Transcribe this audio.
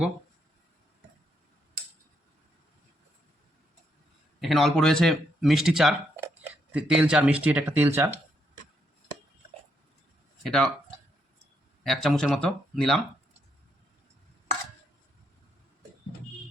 এখানে অল্প রয়েছে মিষ্টি চার, তেল চার, মিষ্টি, এটা একটা তেল চার, এটা 1 চামচের মতো নিলাম।